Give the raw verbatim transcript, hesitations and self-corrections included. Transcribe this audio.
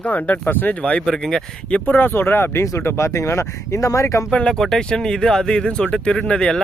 Hundred percentage வாய்ப்பு இருக்குங்க. எப்படா சொல்கிற அப்படின்னு சொல்லிட்டு பார்த்தீங்கன்னா, இந்த மாதிரி கம்பெனியில் கொட்டேஷன் இது அது இதுன்னு சொல்லிட்டு திருடினது.